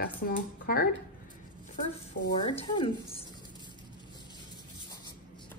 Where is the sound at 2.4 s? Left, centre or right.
Centre.